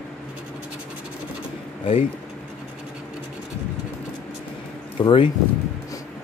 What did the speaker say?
8, 3.